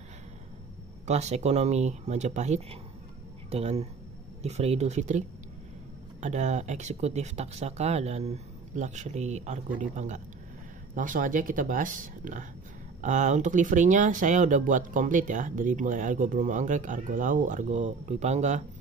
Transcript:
Kelas ekonomi Majapahit dengan livery Idul Fitri. Ada eksekutif Taksaka dan luxury Argo Dwipangga. Langsung aja kita bahas. Nah, untuk liverynya saya udah buat komplit ya, dari mulai Argo Bromo Anggrek, Argo Lawu, Argo Dwipangga.